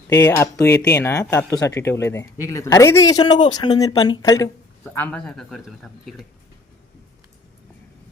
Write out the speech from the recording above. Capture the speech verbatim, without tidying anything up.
ते आत्तू येते ना, तर आत्तूसाठी ठेवलंय ते. इकडे तुला. अरे, ते येशून नको सांडून जाईल पाणी, खाली ठेव. तू आंबासारखा करतो मी, थांब इकडे.